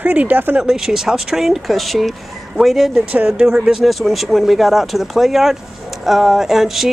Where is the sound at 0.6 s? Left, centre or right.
Centre.